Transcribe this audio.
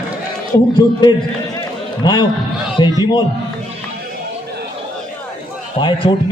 যুদ্ধের নায়ক সেই বিমল পায়ে চোট।